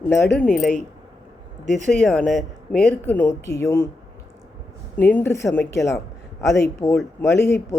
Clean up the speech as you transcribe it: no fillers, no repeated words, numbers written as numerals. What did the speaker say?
நடுநிலை திசையான மேற்கு நோக்கியும் நின்று சமைக்கலாம். அதைப்போல் மளிகை.